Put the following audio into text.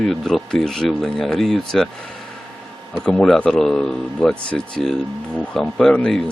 Дроти живлення гріються. Акумулятор 22 амперний, він.